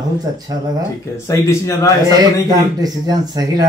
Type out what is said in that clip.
बहुत अच्छा लगा। ठीक है, सही डिसीजन रहा, ऐसा तो नहीं कि डिसीजन सही रहा।